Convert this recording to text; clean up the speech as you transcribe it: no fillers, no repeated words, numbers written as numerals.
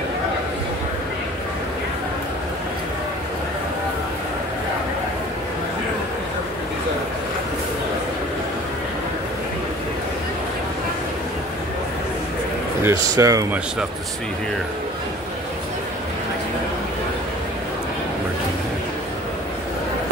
There's so much stuff to see here.